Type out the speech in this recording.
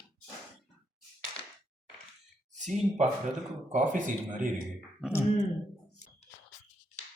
Seat பார்க்குறதுக்கு coffee seat மாதிரி இருக்கு. ம்.